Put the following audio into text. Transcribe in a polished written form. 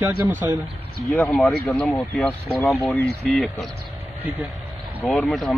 क्या क्या मसाइल है? ये हमारी गंदम होती है 16 बोरी फी एकड़। ठीक है। गवर्नमेंट।